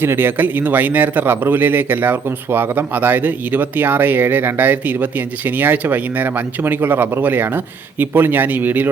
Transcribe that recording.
ഇടിയാക്കൽ. ഇന്ന് വൈകുന്നേരത്തെ റബ്ബർ വിലയിലേക്ക് എല്ലാവർക്കും സ്വാഗതം. അതായത് 26/7/2025 ശനിയാഴ്ച വൈകുന്നേരം 5 മണിക്കുള്ള റബ്ബർ വിലയാണ് ഇപ്പോൾ ഞാൻ ഈ വീഡിയോയിലൂടെ.